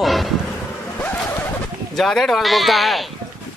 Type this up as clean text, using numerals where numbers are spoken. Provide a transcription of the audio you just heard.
ज्यादा एडवांस बोलता है।